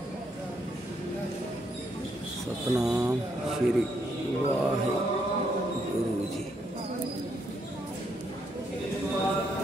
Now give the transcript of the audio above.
Satnam Shri Waheguru ji.